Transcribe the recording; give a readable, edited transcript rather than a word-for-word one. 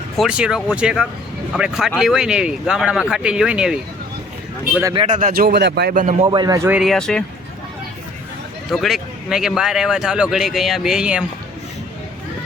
ખુરશી રોકવું છે કાંક, આપણે ખાટલી હોય ને એવી, ગામડામાં ખાટલી હોય ને એવી. બધા બેઠા હતા. જો બધા ભાઈબંધ મોબાઈલમાં જોઈ રહ્યા છે. તો ઘડીક મેં કે બહાર આવ્યા, ચાલો ઘડીક અહીંયા બેહીએ એમ.